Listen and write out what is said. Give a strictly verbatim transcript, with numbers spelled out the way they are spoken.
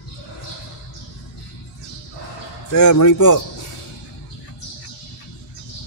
Sir, muli po.